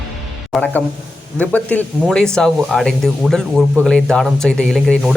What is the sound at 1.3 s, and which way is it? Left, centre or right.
Speech, left.